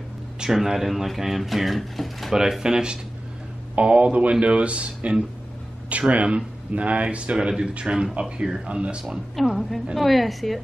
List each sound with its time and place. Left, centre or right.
0.5 s speech: centre
2.6 s speech: centre
3.7 s a man's voice: right
9.4 s speech: centre